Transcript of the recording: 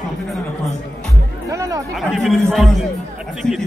No. I'm giving this person a ticket.